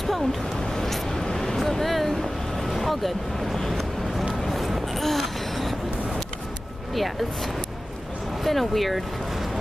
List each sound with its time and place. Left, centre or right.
0.0 s a sound: centre
0.7 s vehicle: centre
1.3 s a sound: centre
1.6 s vehicle: centre
4.4 s gasp: centre
8.5 s speech: centre